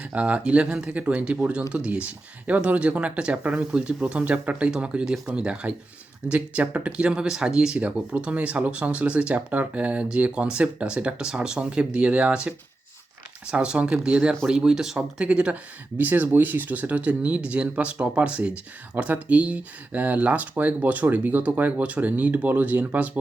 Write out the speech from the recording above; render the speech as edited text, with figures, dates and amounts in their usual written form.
11 থেকে 20 পর্যন্ত দিয়েছি। এবার ধরো যে কোনো একটা চ্যাপ্টার আমি খুলছি, প্রথম চ্যাপ্টারটাই তোমাকে যদি একটু আমি দেখাই যে চ্যাপ্টারটা কীরমভাবে সাজিয়েছি। দেখো, প্রথমে সালোক সংশ্লেষের চ্যাপ্টার যে কনসেপ্টটা সেটা একটা সারসংক্ষেপ দিয়ে দেওয়া আছে। সারসংক্ষেপ দিয়ে দেওয়ার পরে এই বইটা সব থেকে যেটা বিশেষ বৈশিষ্ট্য সেটা হচ্ছে NEET Gen pass toppers age, অর্থাৎ এই লাস্ট কয়েক বছরে, বিগত কয়েক বছরে নিট বলো, জেন পাস।